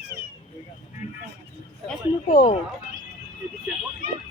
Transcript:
Yes, muko.